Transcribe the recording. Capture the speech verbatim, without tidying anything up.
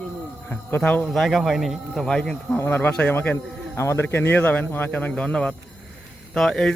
কোথাও জায়গা হয়নি, তো ভাই কিন্তু ওনার বাসায় আমাকে আমাদেরকে নিয়ে যাবেন, ওনাকে অনেক ধন্যবাদ। তো এই।